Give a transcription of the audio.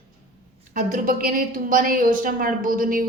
ಅದ್ರ ಬಗ್ಗೆನೇ ತುಂಬಾ ಯೋಚನೆ ಮಾಡ್ಬೋದು ನೀವು.